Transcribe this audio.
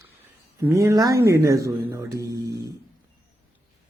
အမြင်လိုင်းအနေနဲ့ဆိုရင်တော့ဒီ